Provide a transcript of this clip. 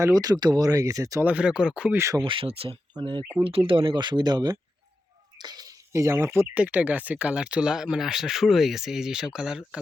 তাহলে অতিরিক্ত বড় হয়ে গেছে, চলাফেরা করা খুবই সমস্যা হচ্ছে, মানে কুল তুলতে অনেক অসুবিধা হবে। এই যে আমার প্রত্যেকটা গাছে কালার চোলা মানে আসা শুরু হয়ে গেছে, এই যে সব কালার।